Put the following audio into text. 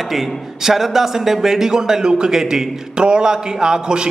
മാറ്റി ശരത് ദാസിന്റെ വെടികൊണ്ട ലുക്ക് കയറ്റി ട്രോളാക്കി.